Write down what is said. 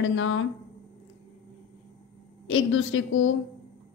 लड़ना, एक दूसरे को।